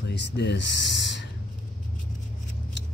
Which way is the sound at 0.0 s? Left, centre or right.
Left.